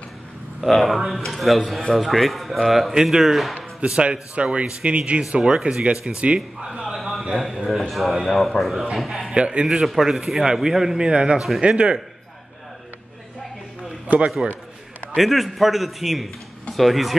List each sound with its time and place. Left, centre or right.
0.6 s speech: centre
3.0 s speech: centre
4.0 s a man's voice: right
7.0 s a sound: centre
7.4 s speech: centre
9.3 s a man's voice: centre
9.7 s a man's voice: centre
14.0 s a man's voice: right
15.1 s speech: centre